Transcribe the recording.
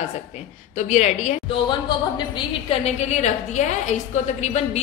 सकते हैं। तो अब ये रेडी है। तो ओवन को अब हमने प्री हीट करने के लिए रख दिया है। इसको तकरीबन 20